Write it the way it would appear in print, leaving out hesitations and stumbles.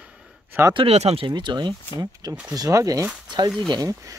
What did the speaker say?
사투리가 참 재밌죠? 응? 좀 구수하게, 찰지게.